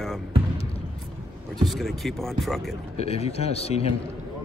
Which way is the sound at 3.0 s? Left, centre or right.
Left.